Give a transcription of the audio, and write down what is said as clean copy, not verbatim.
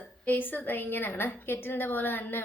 Base ഇങ്ങനെയാണ്, കെറ്റിലിന്റെ പോലെ തന്നെ.